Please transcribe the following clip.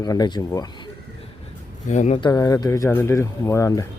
കണ്ടേച്ചും പോവാം. അന്നത്തെ കാലത്ത് വെച്ചാൽ അതിന്റെ ഒരു മോതാണ്ട്.